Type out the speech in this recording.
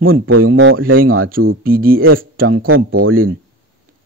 Hmun poimawh 15 cu PDF ṭangkhawm pawl in.